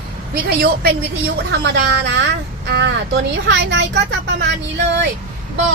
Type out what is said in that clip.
วิทยุเป็นวิทยุธรรมดานะ ตัวนี้ภายในก็จะประมาณนี้เลยเบาะ